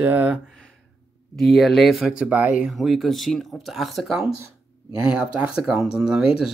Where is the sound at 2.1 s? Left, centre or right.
Centre.